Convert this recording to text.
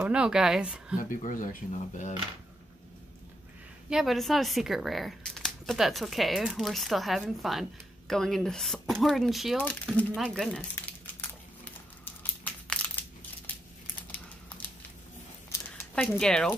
Oh no, guys. That Beakor is actually not bad. Yeah, but it's not a secret rare. But that's okay. We're still having fun. Going into Sword and Shield. My goodness. If I can get it open.